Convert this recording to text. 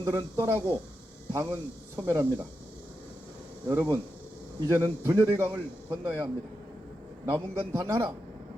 들은 떠나고 당은 소멸합니다. 여러분, 이제는 분열의 강을 건너야 합니다. 남은 건 단 하나.